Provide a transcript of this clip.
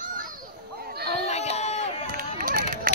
Oh my God.